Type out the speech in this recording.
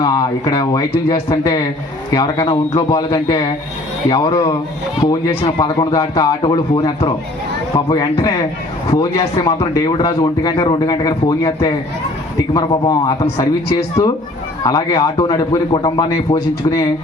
ఇక్కడ వైద్యం చేస్తుంటే ఎవరికైనా ఒంట్లో బాగాలేదంటే ఎవరు ఫోన్ చేసిన 11 దాటితే ఆటో వాళ్ళు ఫోన్ ఎత్తరు. పాపం వెంటనే ఫోన్ చేస్తే మాత్రం డేవిడ్ రాజు 1 గంట 2 గంటల ఫోన్ చేస్తే టిక్మర పాపం అతను సర్వీస్ చేస్తూ అలాగే ఆటో నడుపుకుని కుటుంబాన్ని పోషించుకుని.